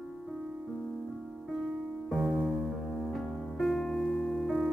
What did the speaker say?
(no speech)